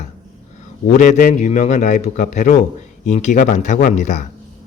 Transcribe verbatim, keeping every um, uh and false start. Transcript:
오래된 유명한 라이브 카페로 인기가 많다고 합니다.